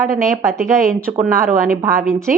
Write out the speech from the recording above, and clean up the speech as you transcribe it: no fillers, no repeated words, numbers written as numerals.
వాడినే పతిగా ఎంచుకున్నారు అని భావించి.